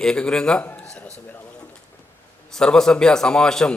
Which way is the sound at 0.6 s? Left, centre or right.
Left.